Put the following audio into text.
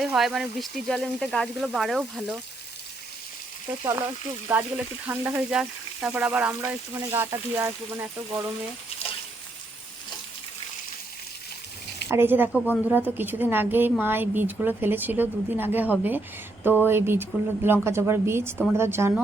হয়, মানে বৃষ্টির জলে এমনিতে গাছগুলো বাড়েও ভালো। তো চলো একটু গাছগুলো একটু ঠান্ডা হয়ে যাক, তারপর আবার আমরা একটু মানে গাটা ধুয়ে আসবো, মানে এত গরমে। আর এই যে দেখো বন্ধুরা, তো কিছুদিন আগেই মা এই বীজগুলো ফেলেছিল, দুদিন আগে হবে। তো এই বীজগুলো লঙ্কা জবার বীজ, তোমরা তো জানো।